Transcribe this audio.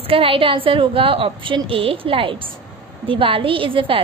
इसका right answer होगा option A, lights. Diwali is a